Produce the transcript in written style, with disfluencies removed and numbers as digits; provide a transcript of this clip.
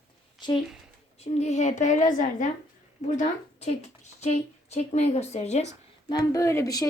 Şimdi HP lazerden buradan çekmeyi göstereceğiz. Ben böyle bir şey.